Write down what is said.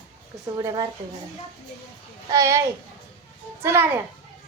कसं उड्या मारते बघा. अय अय, चला आल्या.